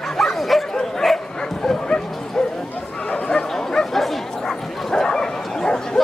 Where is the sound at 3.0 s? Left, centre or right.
Left.